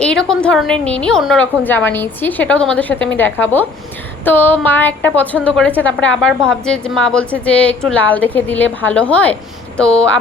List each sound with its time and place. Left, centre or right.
0.0 s a woman's voice: centre
3.4 s a sound: centre
5.5 s a woman's voice: centre